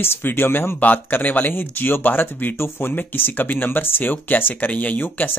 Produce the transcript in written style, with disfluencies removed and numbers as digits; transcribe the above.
इस वीडियो में हम बात करने वाले हैं जियो भारत V2 phone में किसी का भी नंबर सेव कैसे करें या यूं कह।